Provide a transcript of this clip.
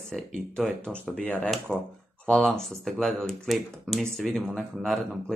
I to je to što bi ja rekao. Hvala vam što ste gledali klip, mi se vidimo u nekom narednom klipu.